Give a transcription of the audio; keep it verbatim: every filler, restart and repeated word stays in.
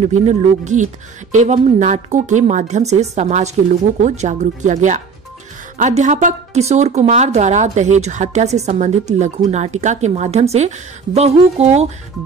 विभिन्न लोकगीत एवं नाटकों के माध्यम से समाज के लोगों को जागरूक किया गया। अध्यापक किशोर कुमार द्वारा दहेज हत्या से संबंधित लघु नाटिका के माध्यम से बहू को।